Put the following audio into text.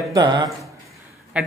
పెద్ద.